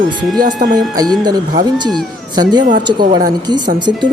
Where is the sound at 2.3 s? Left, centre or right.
Centre.